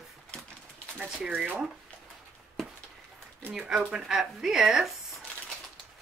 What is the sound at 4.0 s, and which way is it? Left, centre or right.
Speech, centre.